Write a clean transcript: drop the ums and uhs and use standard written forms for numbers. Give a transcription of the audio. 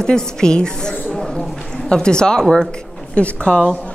This piece of this artwork is called